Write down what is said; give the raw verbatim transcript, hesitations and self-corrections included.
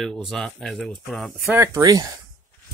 It was on, as it was put on at the factory.